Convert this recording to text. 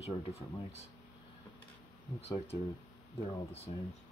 Are different lengths. Looks like they're all the same.